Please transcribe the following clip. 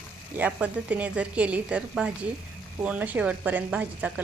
या पद्धतीने जर केली तर भाजी पूर्ण शेवटपर्यंत भाजीचा कलर.